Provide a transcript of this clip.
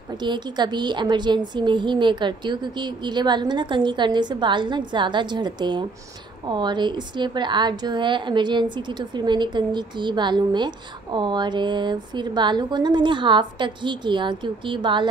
But ये है कि कभी इमरजेंसी में ही मैं करती हूँ, क्योंकि गीले बालों में ना कंघी करने से बाल ना ज़्यादा झड़ते हैं और इसलिए। पर आज जो है इमरजेंसी थी तो फिर मैंने कंघी की बालों में और फिर बालों को ना मैंने हाफ तक ही किया, क्योंकि बाल।